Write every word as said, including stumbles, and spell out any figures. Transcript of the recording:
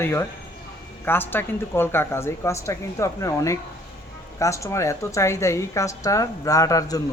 হয়। কাজটা কিন্তু কলকা কাজ। এই কাজটা কিন্তু আপনার অনেক কাস্টমার এত চাহিদা এই কাজটা ব্রাটার জন্য।